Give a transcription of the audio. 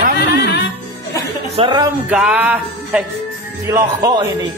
Serem guys. Ciloko ini.